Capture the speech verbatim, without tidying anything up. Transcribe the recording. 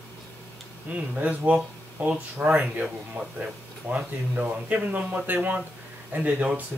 Hmm, may as well I'll try and give them what they want, even though I'm giving them what they want, and they don't seem